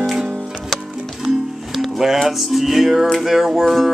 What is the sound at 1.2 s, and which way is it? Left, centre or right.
Music, centre.